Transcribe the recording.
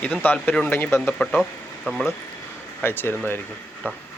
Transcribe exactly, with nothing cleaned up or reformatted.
ഇതും താല്പര്യമുണ്ടെങ്കിൽ ബന്ധപ്പെട്ടോ, നമ്മൾ അയച്ചു തരുന്നതായിരിക്കും കേട്ടോ.